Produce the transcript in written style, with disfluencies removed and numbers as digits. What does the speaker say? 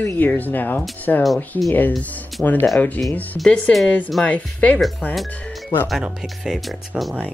Years now, so he is one of the OGs. This is my favorite plant. Well, I don't pick favorites, but like,